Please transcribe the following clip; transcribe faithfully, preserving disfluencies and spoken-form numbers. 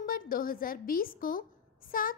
दो हज़ार बीस को सात।